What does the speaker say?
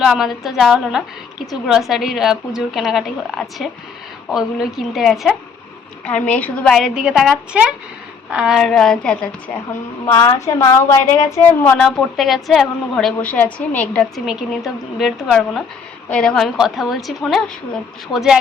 আমাদের তো যাওয়া হলো না, কিছু গ্রসারির পুজোর কেনাকাটি আছে, ওইগুলোই কিনতে গেছে। আর মেয়ে শুধু বাইরের দিকে তাকাচ্ছে আর চেঁচাচ্ছে। এখন মা আছে, মাও বাইরে গেছে, মনা পড়তে গেছে, এখন ঘরে বসে আছি। মেঘ ডাকছে, মেয়েকে নিয়ে তো বেরোতে পারবো না। ওই দেখো আমি কথা বলছি ফোনে, সোজা।